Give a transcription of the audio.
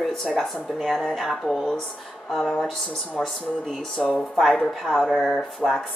So I got some banana and apples. I want to do some more smoothies, so fiber powder, flax.